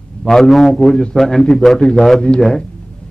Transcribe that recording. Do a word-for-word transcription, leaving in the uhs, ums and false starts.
बाज़ लोगों को जिस तरह एंटीबायोटिक ज़्यादा दी जाए।